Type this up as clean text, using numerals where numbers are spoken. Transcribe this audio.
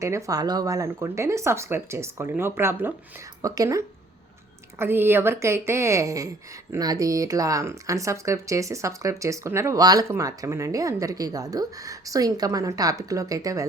Follow అవ్వాలనుకుంటేనే subscribe చేసుకోండి, no problem, ఓకేనా? అది ఎవరికైతే నాది ఇట్లా అన్సబ్స్క్రైబ్ చేసి సబ్స్క్రైబ్ చేసుకున్నారో వాళ్ళకి మాత్రమేనండి, అందరికీ కాదు. సో ఇంకా మనం టాపిక్లోకి అయితే వెళ్దాం.